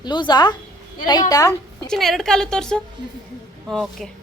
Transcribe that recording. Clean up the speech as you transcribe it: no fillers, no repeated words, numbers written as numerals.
ಲೂಸಾ, ಟೈಟಾ? ಚಿನ್ನ, ಎರಡು ಕಾಲು ತೋರಿಸು. ಓಕೆ.